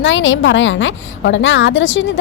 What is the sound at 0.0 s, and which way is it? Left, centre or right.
A woman's voice, left.